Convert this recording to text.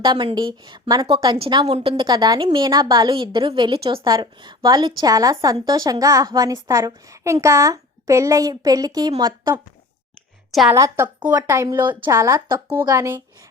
చూద్దామండి, మనకు ఒక అంచనా ఉంటుంది కదా అని మీనా బాలు ఇద్దరు వెళ్ళి చూస్తారు. వాళ్ళు చాలా సంతోషంగా ఆహ్వానిస్తారు. ఇంకా పెళ్ళికి మొత్తం చాలా తక్కువ టైంలో చాలా తక్కువగానే.